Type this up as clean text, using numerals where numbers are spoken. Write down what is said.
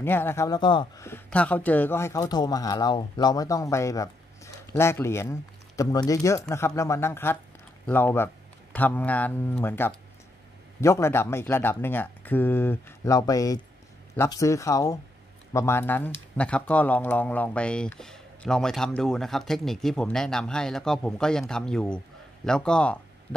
เนี้ยนะครับ แล้วก็ถ้าเขาเจอก็ให้เขาโทรมาหาเรา เราไม่ต้องไปแบบ แลกเหรียญจำนวนเยอะๆนะครับ แล้วมานั่งคัด เราแบบทำงานเหมือนกับ ยกระดับมาอีกระดับหนึ่งอ่ะคือเราไป รับซื้อเขา ประมาณนั้นนะครับ ก็ลองไปทำดูนะครับ เทคนิคที่ผมแนะนำให้แล้วก็ผมก็ยังทำอยู่ แล้วก็